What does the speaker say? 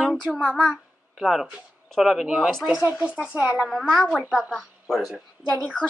Con su mamá. Claro, solo ha venido este. Puede ser que esta sea la mamá o el papá. Puede ser. Y el hijo.